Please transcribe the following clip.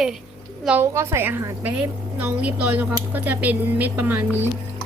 เราก็ใส่อาหารไปให้น้องเรียบร้อยแล้วครับ ก็จะเป็นเม็ดประมาณนี้